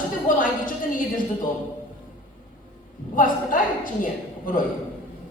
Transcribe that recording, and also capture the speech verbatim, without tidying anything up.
Що ти в Голландії, чого ти не їдеш додому? Вас питають чи ні по порогі?